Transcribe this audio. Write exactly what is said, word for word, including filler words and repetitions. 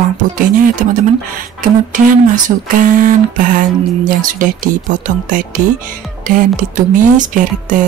Bawang putihnya ya teman-teman. Kemudian masukkan bahan yang sudah dipotong tadi dan ditumis biar